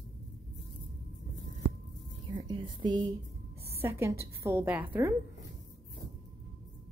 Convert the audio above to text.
Here is the second full bathroom.